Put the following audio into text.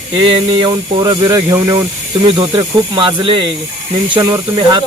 हे यांनी येऊन पोरं बिरं घेऊन येऊन तुम्ही धोत्रे खूप माजले, निमशनवर तुम्ही हात.